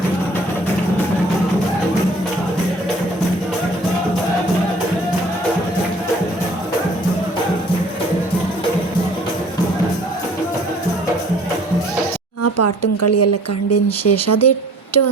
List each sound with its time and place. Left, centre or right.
12.4 s speech: left